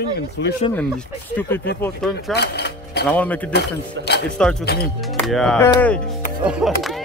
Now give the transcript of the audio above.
And pollution and these stupid people throwing trash. And I want to make a difference. It starts with me. Yeah. Hey.